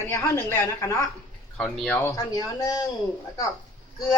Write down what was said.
ข้าวเหนียวเฮานึ่งแล้วนะคะเนาะ ข้าวเหนียว ข้าวเหนียวนึ่ง แล้วก็เกลื